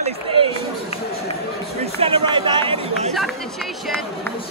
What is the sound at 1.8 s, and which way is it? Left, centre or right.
Speech, right.